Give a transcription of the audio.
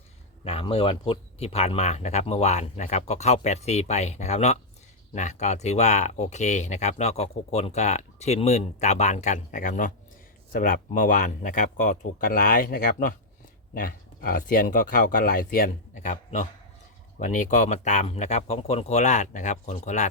นะเมื่อวันพุธที่ผ่านมานะครับเมื่อวานนะครับก็เข้า 84 ไปนะครับเนาะ นะก็ถือว่าโอเคนะครับเนาะก็ทุกคนก็ชื่นมื่นตาบานกันนะครับเนาะ สำหรับเมื่อวานนะครับก็ถูกกันหลายนะครับเนาะ นะเซียนก็เข้ากันหลายเซียนนะครับเนาะ วันนี้ก็มาตามนะครับของคนโคราชนะครับคนโคราช